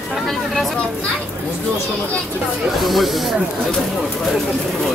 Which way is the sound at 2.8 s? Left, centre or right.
Centre.